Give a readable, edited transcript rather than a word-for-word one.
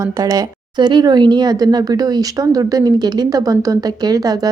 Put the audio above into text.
ಅಂತಾಳೆ. ಸರಿ ರೋಹಿಣಿ, ಅದನ್ನು ಬಿಡು, ಇಷ್ಟೊಂದು ದುಡ್ಡು ನಿನ್ಗೆ ಎಲ್ಲಿಂದ ಬಂತು ಅಂತ ಕೇಳಿದಾಗ.